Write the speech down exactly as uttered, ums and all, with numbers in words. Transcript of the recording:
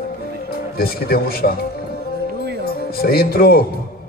Deschide ușa. Să intru.